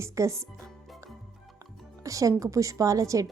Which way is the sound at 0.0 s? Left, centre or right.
Right.